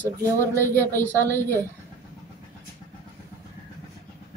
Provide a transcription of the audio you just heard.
सब जेवर ले गए, पैसा ले गए।